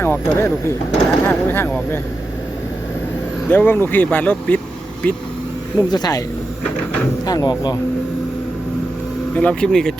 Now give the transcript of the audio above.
างออกเจ้าได้อลูกพี่หาทางบ่มีทางออกเลย เดี๋ยวเบิ่งลูกพี่บาดรถปิดมุมสุดท้าย ทางออกเรา สำหรับคลิปนี้ก็